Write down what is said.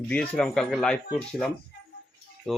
দিয়েছিলাম, কালকে লাইভ করছিলাম। তো।